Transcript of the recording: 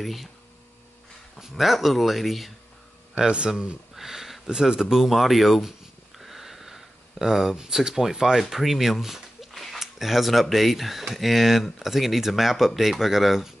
That little lady has some, this has the Boom Audio 6.5 Premium. It has an update, and I think it needs a map update, but I gotta